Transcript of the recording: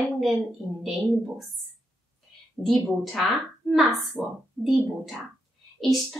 In den Bus. Die Butter, masło, die Butter. Ich